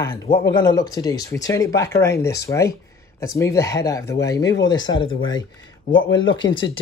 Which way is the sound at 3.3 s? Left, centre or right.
Centre.